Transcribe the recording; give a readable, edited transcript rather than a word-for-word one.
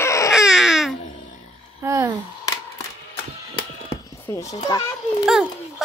Finish this back.